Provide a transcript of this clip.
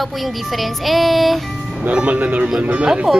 Po yung difference. Eh, Normal na normal naman. Opo.